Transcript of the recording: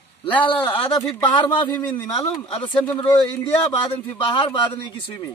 ला ला, आदा फिर बाहर मा फिर मिन्नी मालूम? आदा same same ro India, बाद फिर बाहर, बाद इकी सुइमी।